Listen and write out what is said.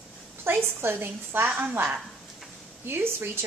Place clothing flat on lap. Use reacher.